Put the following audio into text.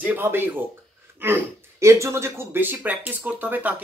যেভাবেই হোক। এর জন্য যে খুব বেশি প্র্যাকটিস করতে হবে তা।